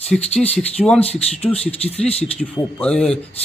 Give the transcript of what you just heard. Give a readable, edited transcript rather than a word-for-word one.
60, 61, 62, 63, 64।